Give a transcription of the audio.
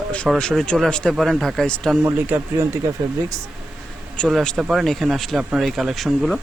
সরাসরি চলে আসতে পারেন ঢাকা ইস্টার্ন মল্লিকা প্রিয়ন্তিকা ফেব্রিক্স চলে আসতে পারেন। এখানে আসলে আপনারা এই কালেকশনগুলো।